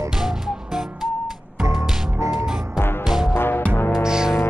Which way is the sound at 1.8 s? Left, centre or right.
Right.